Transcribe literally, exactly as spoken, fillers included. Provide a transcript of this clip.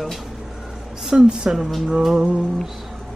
Some cinnamon rolls.